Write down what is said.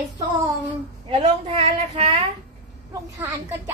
ซอง แล้วโรงทานล่ะคะ โรงทานก็จะ